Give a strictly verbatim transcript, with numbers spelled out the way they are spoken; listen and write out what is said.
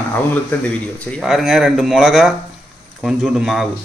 அவங்களுக்கு தான் இந்த வீடியோ. சரி பாருங்க, ரெண்டு மிளகா, கொஞ்சோண்டு மாவு.